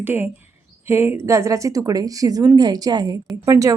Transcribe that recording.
इथे हे गाजराचे तुकडे शिजवून घ्यायचे आहे. पण जेव्हा